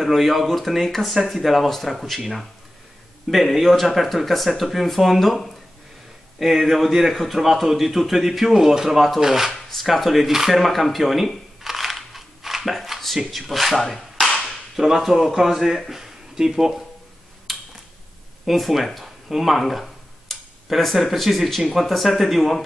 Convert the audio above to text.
Lo yogurt nei cassetti della vostra cucina. Bene, io ho già aperto il cassetto più in fondo e devo dire che ho trovato di tutto e di più. Ho trovato scatole di fermacampioni. Beh, sì, ci può stare. Ho trovato cose tipo un fumetto, un manga. Per essere precisi il 57 di One.